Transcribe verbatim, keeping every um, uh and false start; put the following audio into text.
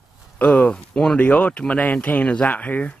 Uh, one of the ultimate antennas out here.